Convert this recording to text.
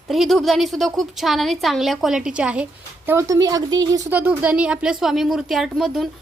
तर ही धूपदाणीसुद्धा खूप छान आणि चांगल्या क्वालिटीची आहे. त्यामुळे तुम्ही अगदी ही सुद्धा धूपदाणी आपल्या स्वामी मूर्ती आर्टमधून.